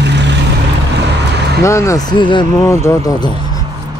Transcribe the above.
Danas idemo do.